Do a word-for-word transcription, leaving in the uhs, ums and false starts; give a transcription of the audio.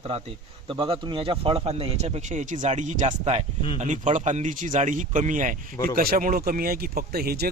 राहते. तर बघा तुम्ही, याच्या फळफांद्या, याच्यापेक्षा याची जाडी ही जास्त आहे आणि फळफांदीची जाडी ही कमी आहे. ही बरोबर आहे. कशामुळे कमी आहे की फक्त हे जे